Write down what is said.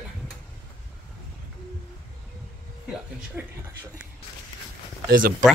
Here, I can show you actually. There's a bracket.